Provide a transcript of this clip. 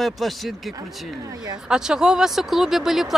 Пластинки крутили. А чаго у вас у клубе былі?